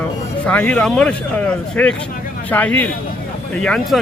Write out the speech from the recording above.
शाहीर अमर शेख शाहीर यांचं.